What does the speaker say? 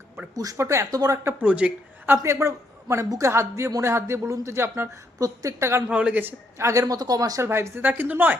মানে পুষ্পা 2 এত বড় একটা প্রজেক্ট, আপনি একবার মানে বুকে হাত দিয়ে, মনে হাত দিয়ে বলুন তো যে আপনার প্রত্যেকটা গান ভালো লেগেছে, আগের মতো কমার্শিয়াল ভাইবস তা কিন্তু নয়।